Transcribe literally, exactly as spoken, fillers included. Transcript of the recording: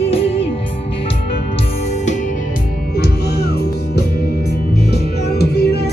Irmãos, eu virei.